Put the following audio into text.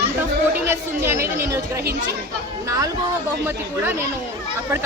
ఇంత స్పోర్టివ్నెస్ ఉంది అనేది నేను ఈరోజు గ్రహించి నాలుగవ బహుమతి కూడా నేను అప్పటికి.